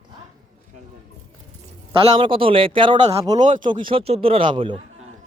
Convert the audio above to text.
তাহলে আমার কত হলো? 13টা ধাপ হলো, চৌকি সহ 14টা ধাপ হলো।